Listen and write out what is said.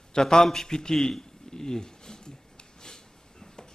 자, 다음 PPT.